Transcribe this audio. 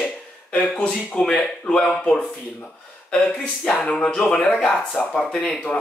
Così come lo è un po' il film. Christiane è una giovane ragazza appartenente a una